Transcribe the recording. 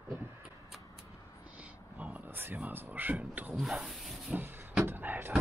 Machen wir das hier mal so schön drum. Dann hält das.